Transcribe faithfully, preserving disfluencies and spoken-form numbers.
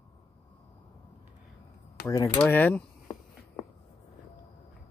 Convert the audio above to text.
We're gonna go ahead.